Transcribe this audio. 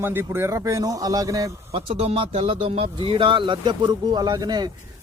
మంది ఇప్పుడు ఎర్రపేను, అలాగనే పచ్చదొమ్మ, తెల్లదొమ్మ, జీడ, లద్దె పురుగు, అలాగనే